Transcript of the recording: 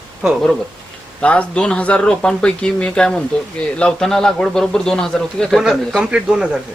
हो. बरोबर. तर आज 2000 रोपांपैकी मी काय म्हणतो की लावताना लागवड बरोबर 2000 होती का काय कमी जास्त? कम्प्लीट 2000.